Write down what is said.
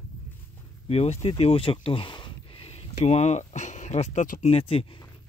व्यवस्थित येऊ शकतो किंवा रस्ता चुकण्याची.